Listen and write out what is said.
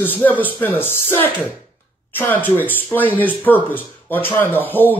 Never spent a second trying to explain his purpose or trying to hold